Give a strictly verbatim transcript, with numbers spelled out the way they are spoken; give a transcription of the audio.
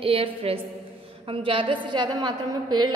Air fresh. हम ज़्यादा से ज़्यादा मात्रा में पेड़।